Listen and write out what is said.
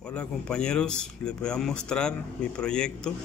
Hola compañeros, les voy a mostrar mi proyecto.